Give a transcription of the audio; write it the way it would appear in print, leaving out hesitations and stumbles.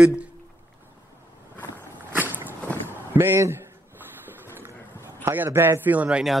Man, I got a bad feeling right now,